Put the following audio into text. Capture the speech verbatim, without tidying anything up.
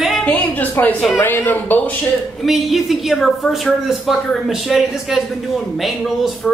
He ain't just playing some Yeah. random bullshit. I mean, you think you ever first heard of this fucker in Machete? This guy's been doing main roles for.